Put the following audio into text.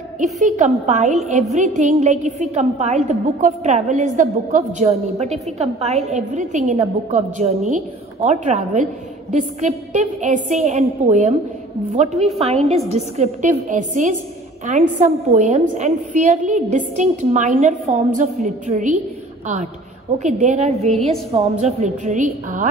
If we compile everything, like if we compile the book of travel is the book of journey, but if we compile everything in a book of journey or travel, descriptive essay and poem, what we find is descriptive essays and some poems and fairly distinct minor forms of literary art. Okay, there are various forms of literary art.